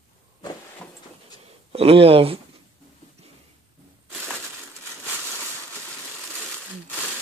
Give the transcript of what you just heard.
And we have.